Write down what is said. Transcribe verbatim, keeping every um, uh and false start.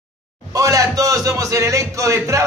Hola a todos, somos el elenco de Traba.